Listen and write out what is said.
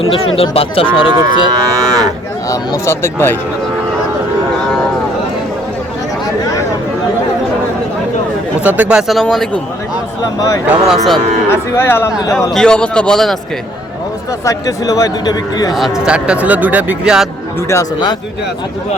সুন্দর সুন্দর বাচ্চা সংগ্রহ করছে মোসাদ্দেক ভাই। মোসাদ্দেক ভাই, আসসালামু আলাইকুম। আসসালাম ভাই। কেমন আছেন? আছি ভাই, আলহামদুলিল্লাহ ভালো। কি অবস্থা বলেন আজকে? অবস্থা চারটে ছিল ভাই, দুইটা বিক্রি হয়েছে। আচ্ছা, চারটা ছিল, দুইটা বিক্রি আর দুইটা আছে না? দুইটা আছে।